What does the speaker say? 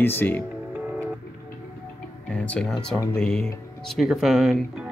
And so now it's on the speakerphone.